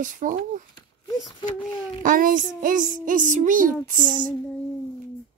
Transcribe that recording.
Useful? Useful yan. It's sweets. Healthy, ano daw yun.